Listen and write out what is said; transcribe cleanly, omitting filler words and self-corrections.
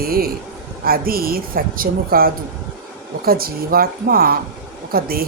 అది సత్యము కాదు. ఒక జీవాత్మ ఒక దేహ.